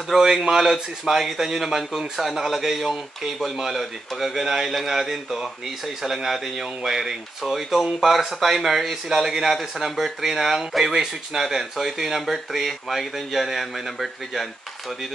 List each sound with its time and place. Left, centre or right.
0.1 s speech: centre
11.3 s speech: right
11.7 s speech: centre